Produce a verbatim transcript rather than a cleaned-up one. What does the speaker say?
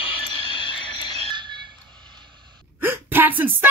Paxton, stop!